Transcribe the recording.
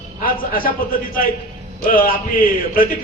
आज अशा पद्धतीचा एक आपली प्रतिक्रिया.